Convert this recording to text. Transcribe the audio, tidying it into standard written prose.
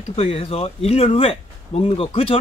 페트병에 해서 1년 후에 먹는 거. 그